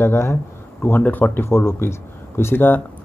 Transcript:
लगा है 244 रुपीज़। तो इसी का।